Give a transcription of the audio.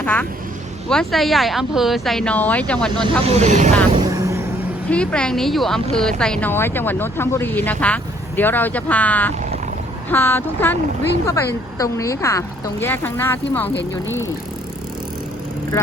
คะ วัดไทรใหญ่อำเภอไทรน้อย จังหวัดนนทบุรีค่ะ ที่แปลงนี้อยู่อำเภอไทรน้อย จังหวัดนนทบุรีนะคะ เดี๋ยวเราจะพาทุกท่านวิ่งเข้าไปตรงนี้ค่ะ ตรงแยกข้างหน้าที่มองเห็นอยู่นี่